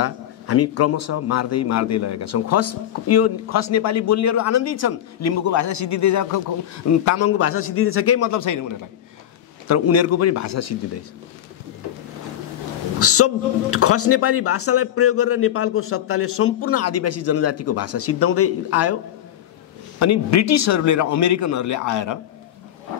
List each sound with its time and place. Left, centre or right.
0.0 s a man's voice: left
9.7 s a man's voice: left
13.0 s a man's voice: left
20.0 s a man's voice: left